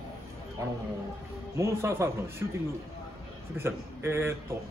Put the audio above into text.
モンスターサーフのシューティングスペシャル。